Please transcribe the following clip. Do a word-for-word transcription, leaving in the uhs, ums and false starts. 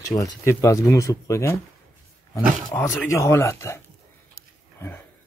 Chuvalcha tepasi gumus bo'lib qolgan. Mana hozirgi holati.